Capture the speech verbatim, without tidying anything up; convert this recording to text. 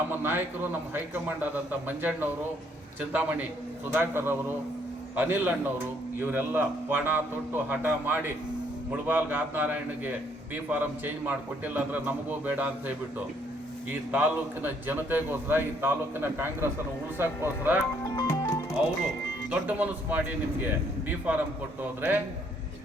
ನಮ್ಮ ನಾಯಕರು, ನಮ್ಮ ಹೈಕಮಾಂಡ್ ಆದಂಥ ಮಂಜಣ್ಣವರು, ಚಿಂತಾಮಣಿ ಸುಧಾಕರ್ ಅವರು, ಅನಿಲ್ ಅಣ್ಣವರು, ಇವರೆಲ್ಲ ಪಣ ತೊಟ್ಟು ಹಠ ಮಾಡಿ ಮುಳಬಾಲ್ಗ ಆದಿನಾರಾಯಣಗೆ B form change ಮಾಡಿಕೊಟ್ಟಿಲ್ಲ ಅಂದ್ರೆ ನಮಗೂ ಬೇಡ ಅಂತ ಹೇಳ್ಬಿಟ್ಟು ಈ ತಾಲೂಕಿನ ಜನತೆಗೋಸ್ಕರ, ಈ ತಾಲೂಕಿನ ಕಾಂಗ್ರೆಸ್ಸನ್ನು ಉಳ್ಸಕ್ಕೋಸ್ಕರ ಅವರು ದೊಡ್ಡ ಮನಸ್ಸು ಮಾಡಿ ನಿಮಗೆ ಬಿ ಫಾರಂ ಕೊಟ್ಟು ಹೋದ್ರೆ.